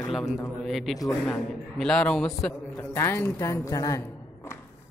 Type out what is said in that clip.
अगला बंदा एटीट्यूड में आ गया, मिला रहा हूँ बस। Tan tan tan.